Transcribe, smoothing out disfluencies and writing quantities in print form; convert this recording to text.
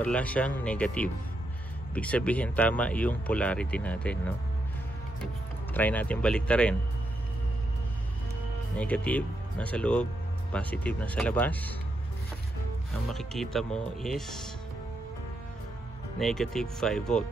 Wala siyang negative. Ibig sabihin tama yung polarity natin, no? Try natin baliktarin. Negative nasa loob, positive nasa labas. Ang makikita mo is negative 5 volt.